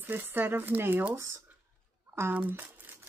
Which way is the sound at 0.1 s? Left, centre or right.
Right.